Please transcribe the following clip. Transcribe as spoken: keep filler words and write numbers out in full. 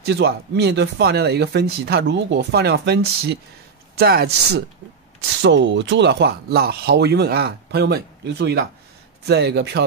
记住啊，面对放量的一个分歧，它如果放量分歧再次守住的话，那毫无疑问啊，朋友们要注意了，这个票。